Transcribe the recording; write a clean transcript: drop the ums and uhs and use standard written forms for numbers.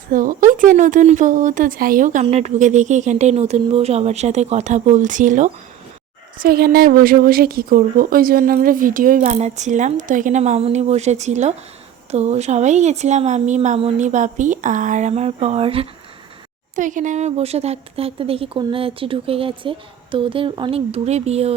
তো ওই যে নতুন বউ। তো যাই হোক, আমরা ঢুকে দেখি এখানটায় নতুন বউ সবার সাথে কথা বলছিল। তো এখানে আর বসে বসে কী করব, ওই জন্য আমরা ভিডিওই বানাচ্ছিলাম। তো এখানে মামুনি বসেছিল, তো সবাই গেছিলাম, আমি, মামুনি, বাপি আর আমার বর। তো এখানে আমি বসে থাকতে থাকতে দেখি কন্যাযাত্রী ঢুকে গেছে। তো ওদের অনেক দূরে বিয়ে।